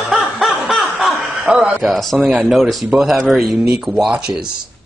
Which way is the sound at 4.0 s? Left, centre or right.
Centre.